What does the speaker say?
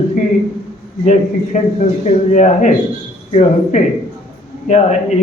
ज्या शिक्षण संस्थेमध्ये आहेत किंवा होते त्या.